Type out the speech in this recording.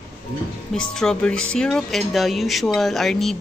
May strawberry syrup and the usual arnib.